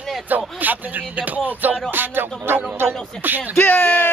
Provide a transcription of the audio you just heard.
Esto. Aprendí de vos, claro, anoto malos ejemplos.